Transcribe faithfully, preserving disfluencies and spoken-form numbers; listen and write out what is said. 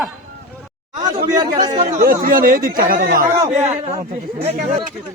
এই দিক টাকা।